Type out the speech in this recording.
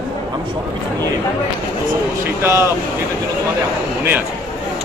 আমি সব কিছু নিয়ে এলাম। তো সেটা যেটার জন্য তোমাদের এখন মনে আছে।